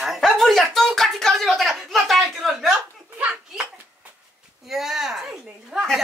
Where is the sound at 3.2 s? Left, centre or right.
Centre.